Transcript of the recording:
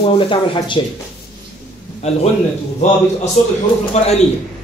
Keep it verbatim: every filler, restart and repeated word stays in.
ولا تعمل حتى شيء. الغنة ضابط أصوات الحروف القرآنية.